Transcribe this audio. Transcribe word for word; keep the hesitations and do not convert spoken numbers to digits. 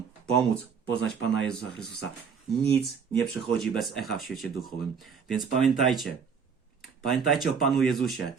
Pomóc poznać Pana Jezusa Chrystusa. Nic nie przechodzi bez echa w świecie duchowym. Więc pamiętajcie, pamiętajcie o Panu Jezusie.